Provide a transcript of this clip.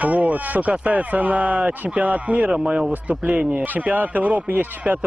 Вот. Что касается на чемпионат мира, мое выступление. Чемпионат Европы есть чемпионат.